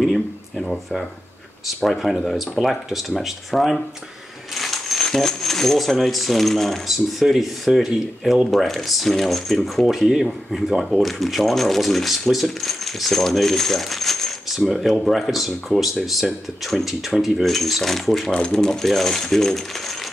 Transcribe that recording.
And I've spray painted those black just to match the frame. Now, we'll also need some 30-30 L brackets. Now, I've been caught here. I ordered from China. I wasn't explicit. I said I needed some L brackets, and of course they've sent the 2020 version, so unfortunately I will not be able to build